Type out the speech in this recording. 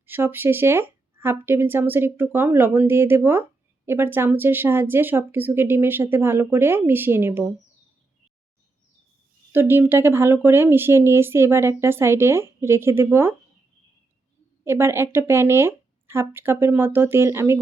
সব শেষে half table চামচের একটু কম লবণ দিয়ে দেব। এবার চামচের সাহায্যে সব কিছুকে ডিমের সাথে ভালো করে মিশিয়ে নেব। তো ডিমটাকে ভালো করে মিশিয়ে নিয়েছি, এবার একটা সাইডে রেখে দেব। এবার একটা প্যানে হাফ কাপের মতো তেল আমি